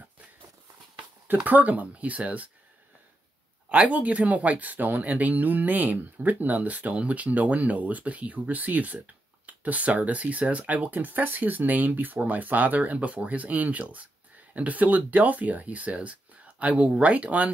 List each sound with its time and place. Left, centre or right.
1.2 s speech: right
3.6 s speech: right